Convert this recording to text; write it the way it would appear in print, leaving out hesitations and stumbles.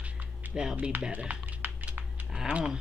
That'll be better. I want.